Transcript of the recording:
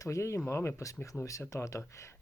Твоєї мами, посміхнувся тато.